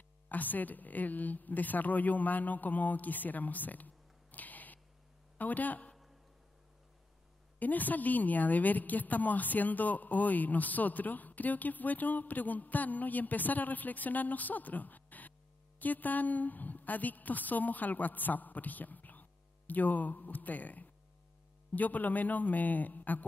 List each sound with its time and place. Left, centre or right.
0.3 s a woman's voice: left
7.5 s a woman's voice: left